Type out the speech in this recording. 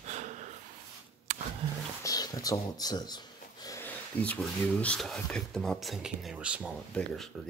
That's all it says. These were used. I picked them up thinking they were smaller, bigger, or